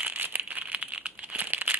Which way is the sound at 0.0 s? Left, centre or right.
Right.